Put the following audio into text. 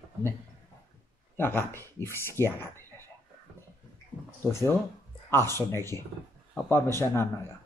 Ναι. Η αγάπη, η φυσική αγάπη βέβαια. Το Θεό, άστον εκεί. Θα πάμε σε έναν.